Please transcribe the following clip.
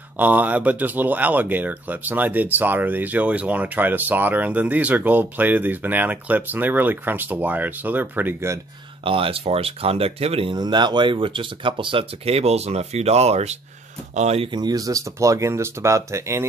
But just little alligator clips, and I did solder these. You always want to try to solder, and then these are gold-plated, these banana clips, and they really crunch the wires, so they're pretty good as far as conductivity. And then that way, with just a couple sets of cables and a few dollars, you can use this to plug in just about to any